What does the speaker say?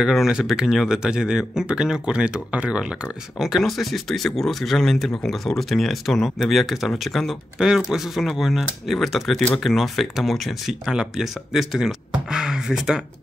Agregaron ese pequeño detalle de un pequeño cuernito arriba de la cabeza. Aunque no sé si estoy seguro si realmente el Majungasaurus tenía esto o no. Debía que estarlo checando. Pero pues es una buena libertad creativa que no afecta mucho en sí a la pieza de este dinosaurio. Está.